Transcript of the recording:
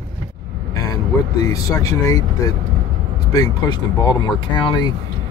And with the Section 8 that's being pushed in Baltimore County,